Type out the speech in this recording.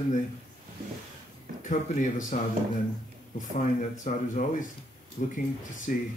In the company of a sadhu, then we'll find that sadhu is always looking to see